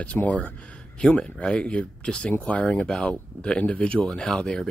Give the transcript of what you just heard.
It's more human, right? You're just inquiring about the individual and how they are.